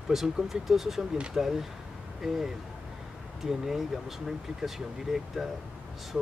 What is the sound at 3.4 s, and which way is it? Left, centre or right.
Speech, centre.